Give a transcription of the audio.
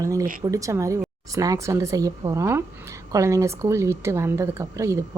குழந்தைங்களுக்கு பிடிச்ச மாதிரி ஸ்நாக்ஸ் வந்து செய்ய போகிறோம். குழந்தைங்க ஸ்கூல் விட்டு வந்ததுக்கப்புறம் இது.